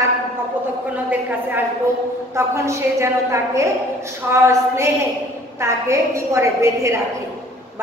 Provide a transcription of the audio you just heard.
কপোতাক্ষ নদের কাছে আসবো, তখন সে যেন তাকে সস্নেহে তাকে কি করে বেঁধে রাখে।